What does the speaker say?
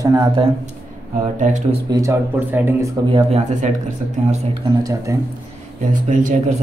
आता है text to speech output setting, इसको भी आप यहाँ से सेट कर सकते हैं और सेट करना चाहते हैं, या स्पेल चेकर।